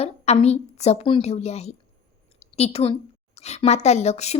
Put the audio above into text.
आम्ही जपून ठेवले आहे. तिथून माता लक्ष्मी.